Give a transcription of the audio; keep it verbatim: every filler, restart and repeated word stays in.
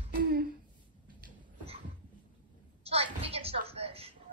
Mm-hmm. So, like, we can still fish.